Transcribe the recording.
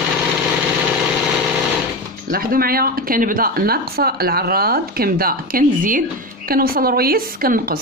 لاحظوا معايا كنبدا ناقصه العراض، كنبدا كنزيد، كنوصل رويس كنقص.